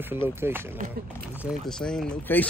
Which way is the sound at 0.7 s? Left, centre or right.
Right.